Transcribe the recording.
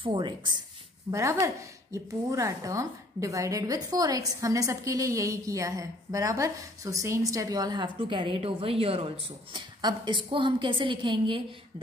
4x, बराबर। ये पूरा term divided with 4x, हमने सबके लिए यही किया है, बराबर। So same step you all have to carry it over here also. अब इसको हम कैसे लिखेंगे?